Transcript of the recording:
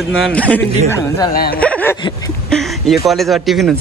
Tiffin हुन्छ। यो कलेजमा tiffin हुन्छ।